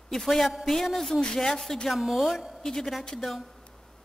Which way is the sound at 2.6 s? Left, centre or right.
Centre.